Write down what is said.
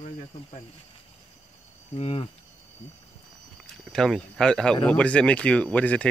Tell me, what does it make you? What does it taste?